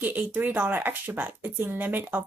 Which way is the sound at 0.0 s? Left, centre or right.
Right.